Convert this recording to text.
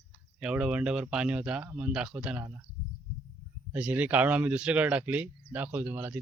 एवढं वंडभर पाणी होता म्हणून दाखवता ना आला. तर झेली काढून आम्ही दुसरीकडे टाकली, दाखवतो तुम्हाला. ती.